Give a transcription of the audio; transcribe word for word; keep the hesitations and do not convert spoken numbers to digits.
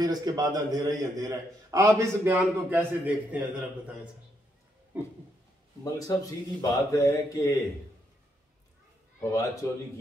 फिर इसके बाद अंधेरा ही अंधेरा है। आप इस बयान को कैसे देखते हैं, जरा बताएं सर। मलिक साहब, सीधी बात है कि फवाद चौधरी।